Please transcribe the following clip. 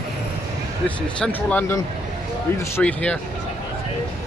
This is central London, Regent Street here.